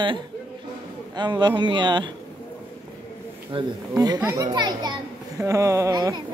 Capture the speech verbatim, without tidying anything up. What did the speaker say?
Allah'ım ya. Hadi. Hoppa. Oo.